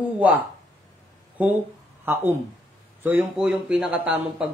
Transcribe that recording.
Yahuwah Hu Haum. So, yun po yung pinakatamang pag